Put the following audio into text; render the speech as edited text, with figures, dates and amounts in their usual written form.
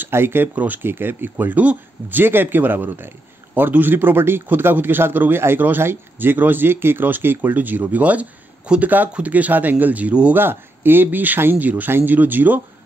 I cap cross k cap equal to j cap के बराबर होता है। और दूसरी प्रॉपर्टी खुद का खुद के साथ करोगे, I cross I, j cross j, k cross k equal to 0, because खुद का खुद के साथ एंगल 0 होगा। A B sine 0, sine 0 0।